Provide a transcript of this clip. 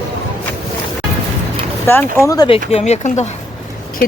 Ben onu da bekliyorum yakında.